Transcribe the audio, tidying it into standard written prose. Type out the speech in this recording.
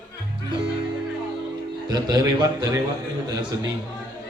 เต๋อเต๋อเรวัตเต๋อเรวัตไม่ใช่เต๋อสุนี